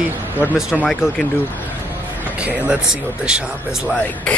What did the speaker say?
What Mr. Michael can do. Okay, let's see what the shop is like.